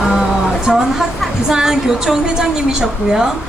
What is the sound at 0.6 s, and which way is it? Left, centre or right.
A woman's voice, centre.